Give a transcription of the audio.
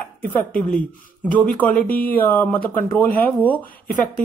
effectively. जो भी quality मतलब कंट्रोल है वो इफेक्टिव।